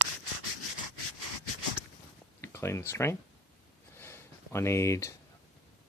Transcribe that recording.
Clean the screen. I need